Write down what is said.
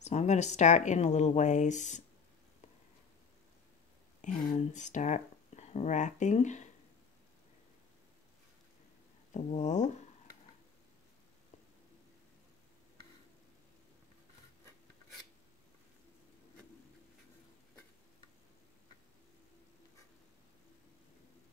So I'm going to start in a little ways and start wrapping the wool.